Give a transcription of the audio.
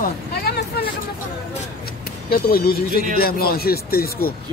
I got my phone, I got my phone. Get away, loser. You take the damn long. You should have stayed in school.